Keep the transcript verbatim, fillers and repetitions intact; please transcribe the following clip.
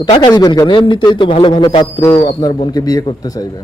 তো টাকা দিবেন কেন? এমনিতেই তো ভালো ভালো পাত্র আপনার বোনকে বিয়ে করতে চাইবে।